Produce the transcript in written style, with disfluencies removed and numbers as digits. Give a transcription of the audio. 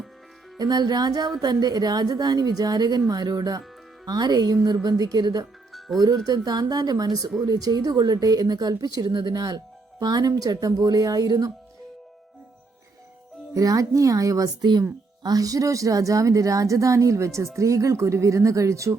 എന്നാൽ രാജാവ് തന്റെ രാജധാനി വിചാരകന്മാരോട് ആരെയും നിർബന്ധിക്കരുത്, ഓരോരുത്തൻ താൻ താന്റെ മനസ്സുപോലെ ചെയ്തു കൊള്ളട്ടെ എന്ന് കൽപ്പിച്ചിരുന്നതിനാൽ പാനം ചട്ടം പോലെയായിരുന്നു. രാജ്ഞിയായ വസ്തിയും അഹശ്വേരോശ് രാജാവിന്റെ രാജധാനിയിൽ വെച്ച് സ്ത്രീകൾക്കൊരു വിരുന്ന് കഴിച്ചു.